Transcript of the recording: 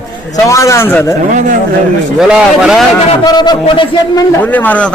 समाधान झालं. बोला महाराज. बोलले महाराज.